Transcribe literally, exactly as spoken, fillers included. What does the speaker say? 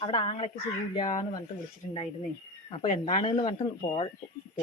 അവിടെ ആങ്ങളയ്ക്ക് സുഖമില്ല എന്ന് പറഞ്ഞിട്ട് വിളിച്ചിട്ടുണ്ടായിരുന്നേ. അപ്പോൾ എന്താണെന്ന് പറഞ്ഞിട്ട് പോ.